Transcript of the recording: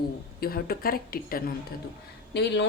You have to correct it ಅನ್ನುವಂಥದ್ದು. ನೀವು ಇಲ್ಲಿ.